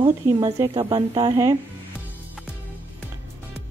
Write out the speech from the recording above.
बहुत ही मज़े का बनता है।